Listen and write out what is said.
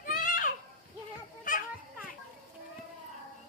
यहाँ पे बहुत।